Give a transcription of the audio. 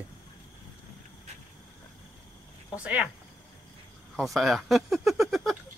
Hau xe à? Hau xe à?